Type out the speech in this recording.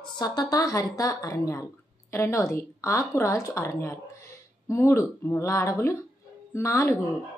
సతత హరిత అరణ్యాలు, రెండవది ఆకురాల్చు అరణ్యాలు, 3 ముళ్ళ అడవులు, 4.